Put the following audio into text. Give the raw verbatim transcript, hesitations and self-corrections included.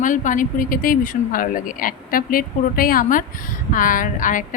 পানিপুরি খেতেই ভীষণ ভালো লাগে। একটা প্লেট পুরোটাই আমার, আর আর একটা।